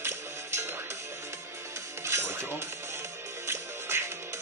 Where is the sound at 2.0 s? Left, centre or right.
Right.